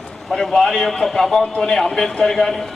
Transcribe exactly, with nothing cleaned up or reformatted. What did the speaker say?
మరి వారి యొక్క ప్రభావంతోనే అంబేద్కర్ కానీ.